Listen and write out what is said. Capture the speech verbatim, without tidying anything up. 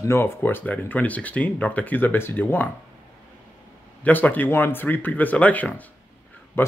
Know, of course, that in twenty sixteen, Doctor Kizza Besigye won, just like he won three previous elections. But